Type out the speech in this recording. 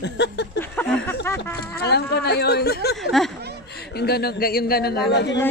Alam ko na yun. Yung gano'n ano.